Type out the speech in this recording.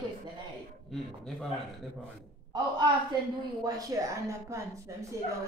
Question already. Left one, left one. How often do you wash your underpants? Let me say that.